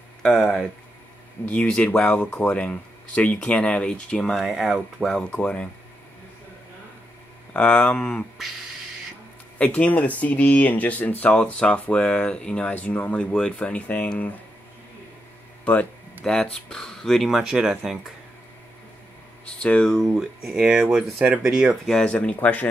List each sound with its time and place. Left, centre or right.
0.2 s speech: centre
1.5 s speech: centre
1.9 s speech: left
4.3 s speech: centre
5.3 s speech: left
7.5 s speech: centre
9.6 s speech: left
15.6 s speech: left
16.3 s speech: centre
17.3 s speech: centre
19.6 s speech: left
20.2 s speech: centre
22.0 s speech: centre